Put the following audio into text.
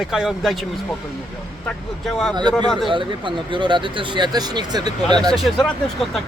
Zamykają i dajcie mi spokój, mówią. Tak działa Ale biuro rady. Ale wie pan, no biuro rady też, ja też się nie chcę wypowiadać. Ale chcę się z radnym skontaktować.